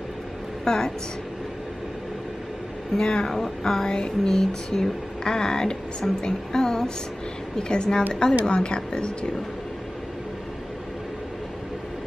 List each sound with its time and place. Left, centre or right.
0.7 s speech: centre
3.0 s speech: centre